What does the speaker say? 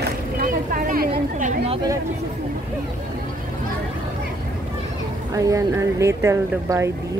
Bakit parang meron siya? Ayan ang Little Dubai.